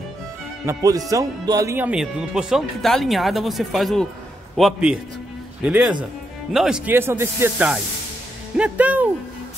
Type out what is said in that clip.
Na posição do alinhamento, na posição que tá alinhada, você faz o aperto, beleza? Não esqueçam desse detalhe. Netão!